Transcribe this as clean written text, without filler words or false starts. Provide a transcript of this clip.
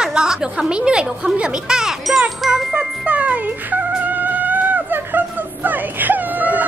เราะเดี๋ยวความไม่เหนื่อยเดี๋ยวความเหงื่อไม่แตก แจกความสดใสค่ะ แจกความสดใสค่ะ